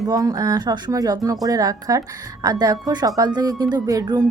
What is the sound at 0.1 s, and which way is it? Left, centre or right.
A woman's voice, right.